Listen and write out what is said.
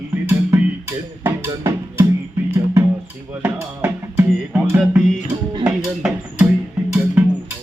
ಕಲ್ಲಿನಲ್ಲಿ ಕೆತ್ತಿದನು ಶಿಲ್ಪಿಯವ ಶಿವನ, ದೇಗುಲದಿ ಕೂಡಿಹನು ವೈದಿಕನು.